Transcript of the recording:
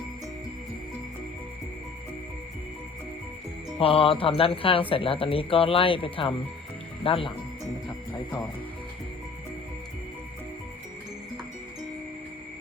พอทำด้านข้างเสร็จแล้วตอนนี้ก็ไล่ไปทำ ด้านหลังนะครับท้ายทอย